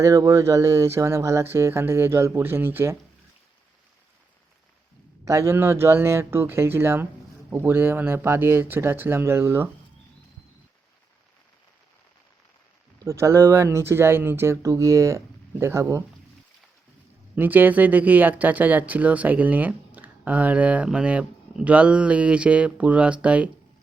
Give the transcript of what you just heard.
ছাদের ওপরে জল লেগে গেছে, মানে ভালো লাগছে, এখান থেকে জল পড়ছে নিচে। তাই জন্য জল নিয়ে একটু খেলছিলাম উপরে, মানে পা দিয়ে ছেটাচ্ছিলাম জলগুলো। তো চলো এবার নিচে যাই, নিচে একটু গিয়ে দেখাবো। নিচে এসে দেখি এক চাচা যাচ্ছিল সাইকেল নিয়ে, আর মানে জল লেগে গেছে পুরো রাস্তায়।